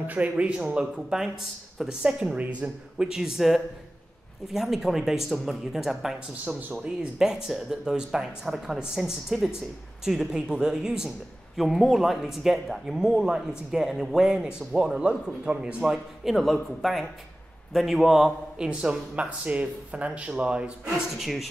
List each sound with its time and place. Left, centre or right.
0.0 s speech: right
0.6 s a woman's voice: centre
3.1 s a woman's voice: centre
6.7 s speech: centre
7.2 s a woman's voice: centre
15.0 s a woman's voice: centre
16.3 s a woman's voice: centre
18.7 s speech: centre
21.2 s speech: centre